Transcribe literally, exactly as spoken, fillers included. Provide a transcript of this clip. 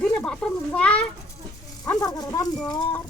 দিনে বাথরুম যা, বান্দর করে বান্দর।